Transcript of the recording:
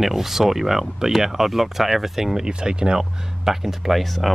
It will sort you out. But yeah, I'd Loctite everything that you've taken out back into place.